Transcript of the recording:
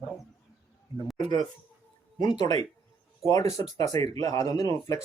அப்புறம் இந்த முன் தொடை குவாட்ரிசெப்ஸ் தசை இருக்குல்ல, அதை வந்து நம்ம ஃப்ளெக்ஸ்.